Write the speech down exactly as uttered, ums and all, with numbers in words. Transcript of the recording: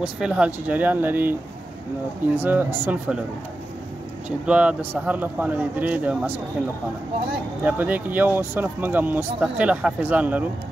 اوس فی الحال چې جریان لري، پنځه صنفه لرو چې دوه د سحر لخوا نه دي، درې د ماسپښین لخوا نه. یا په دې کې یو صنف موږ مستقله حافظان لرو.